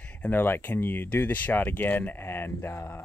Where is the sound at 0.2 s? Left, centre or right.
Left.